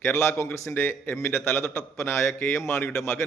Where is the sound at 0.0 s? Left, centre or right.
Left.